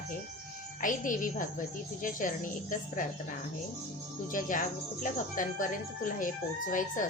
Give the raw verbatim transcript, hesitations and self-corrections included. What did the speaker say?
आहे. आई देवी भागवती, तुझ्या चरणी एकच प्रार्थना आहे, तुझ्या ज्या कुठल्या भक्तांपर्यंत तुला हे पोहोचवायचं.